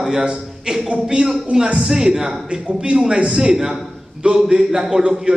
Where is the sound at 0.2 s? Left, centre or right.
Centre.